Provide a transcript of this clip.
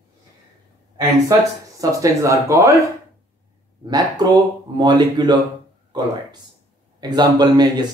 And such substances are called macromolecular colloids. Example में ये